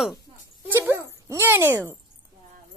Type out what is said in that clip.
చెప్పు. నేను.